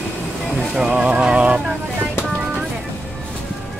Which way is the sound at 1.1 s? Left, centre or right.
Right.